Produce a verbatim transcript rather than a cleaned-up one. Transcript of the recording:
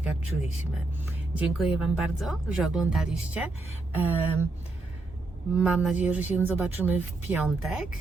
Doświadczyliśmy. Dziękuję Wam bardzo, że oglądaliście. Em, Mam nadzieję, że się zobaczymy w piątek.